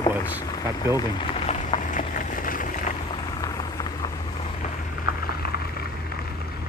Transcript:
Was that building.